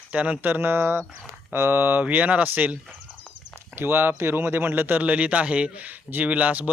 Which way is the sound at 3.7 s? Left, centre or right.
Right.